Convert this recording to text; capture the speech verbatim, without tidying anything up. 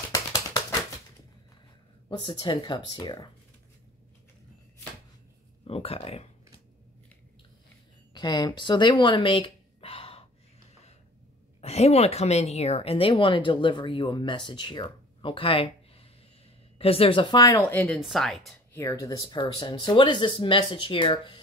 What's the Ten Cups here? Okay. Okay, so they want to make, they want to come in here and they want to deliver you a message here, okay? Because there's a final end in sight here to this person. So what is this message here?